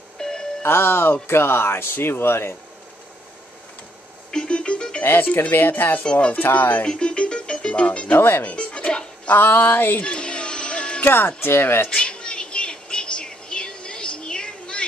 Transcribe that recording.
Oh gosh, she wouldn't. It's gonna be a pass all the time. Come on, no enemies. God damn it.